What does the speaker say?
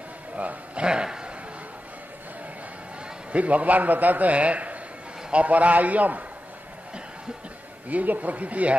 फिर भगवान बताते हैं अपरायम, ये जो प्रकृति है।